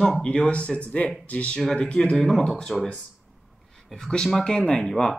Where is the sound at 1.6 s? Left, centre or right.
Centre.